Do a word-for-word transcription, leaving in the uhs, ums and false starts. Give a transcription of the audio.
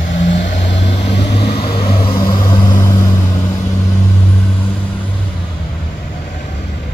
(no speech)